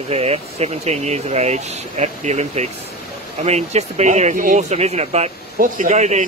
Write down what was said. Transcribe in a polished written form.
There, 17 years of age at the Olympics. I mean, just to be there is awesome, isn't it? But to go there.